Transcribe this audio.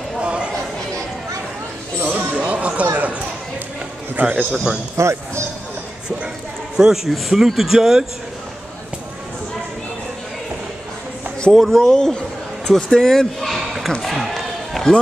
No, let me do it. I'll call it out. Okay. All right, it's recording. All right. First, you salute the judge. Forward roll to a stand. Come on.